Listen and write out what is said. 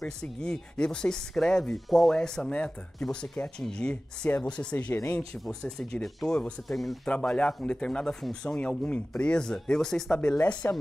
perseguir. E aí você escreve qual é essa meta que você quer atingir. Se é você ser gerente, você ser diretor, você trabalhar com determinada função em alguma empresa. E aí você estabelece a